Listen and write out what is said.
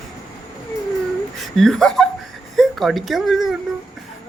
അയ്യോ, കടിക്കാൻ വരുന്നുണ്ടോ?